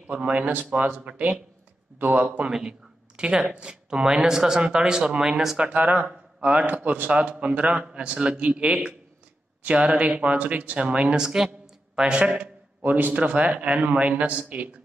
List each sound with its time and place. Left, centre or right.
0.0 s a man's voice: right
5.6 s a man's voice: right
11.1 s a man's voice: centre
12.8 s a man's voice: right